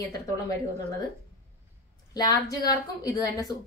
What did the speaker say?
എത്രത്തോളം വരുമെന്നുള്ളത്. ലാർജുകാർക്കും ഇത് തന്നെ സൂട്ട്.